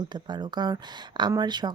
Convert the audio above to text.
বলতে পারো। কারণ আমার।